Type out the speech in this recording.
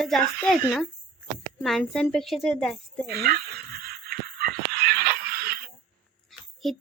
जास्त आहेत ना, माणसांपेक्षा तर जास्त आहे ना. ही.